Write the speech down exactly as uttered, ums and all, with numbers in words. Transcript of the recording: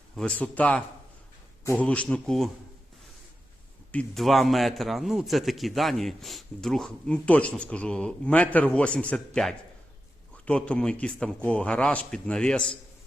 Висота по глушнику під два метра. Ну, це такі дані, вдруг, ну точно скажу, метр вісімдесят п'ять. Хто тому якийсь там кого гараж, під навіс.